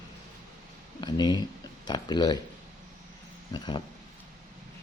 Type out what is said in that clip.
อันนี้ตัดไปเลย นะครับ